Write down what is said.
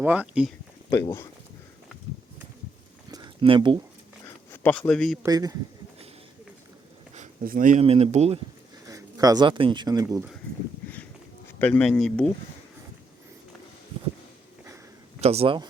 І пиво. Не був в пахлаві і пиві. Знайомі не були. Казати нічого не буду. В пельменній був. Казав.